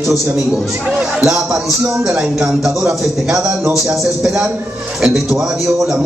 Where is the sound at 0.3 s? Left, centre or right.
Centre.